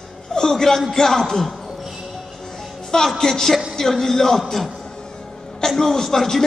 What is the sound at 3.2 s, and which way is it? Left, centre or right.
A man's voice, centre.